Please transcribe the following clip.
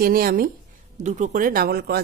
চেনে আমি দুটো করে ডাবল।